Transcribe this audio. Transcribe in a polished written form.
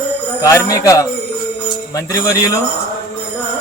కార్మిక మంత్రివర్యులు.